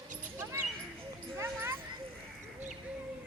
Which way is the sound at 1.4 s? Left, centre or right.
Right.